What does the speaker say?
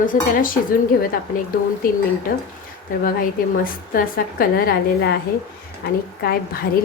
थोडंसं त्याला शिजून घेऊयात आपण एक 2-3 मिनटं. तर बघा, इथे मस्त असा कलर आलेला आहे आणि काय भारी.